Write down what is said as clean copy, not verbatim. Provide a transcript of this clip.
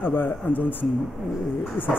Aber ansonsten ist das